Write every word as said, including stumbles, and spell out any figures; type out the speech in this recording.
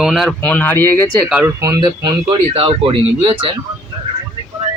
ওনার phone হারিয়ে গেছে, কারোর ফোন দিয়ে ফোন করি তাও করিনি, বুঝেছেন?